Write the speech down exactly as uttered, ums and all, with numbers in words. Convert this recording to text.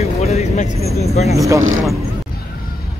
What are these Mexicans doing burnout? Let's go. Come on.